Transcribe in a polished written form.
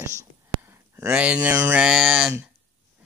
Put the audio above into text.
Right around.